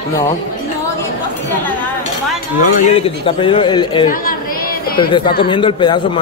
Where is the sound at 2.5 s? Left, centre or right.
Centre.